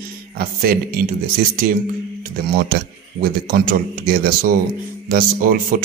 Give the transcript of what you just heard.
are fed into the system to the motor with the control together. So that's all for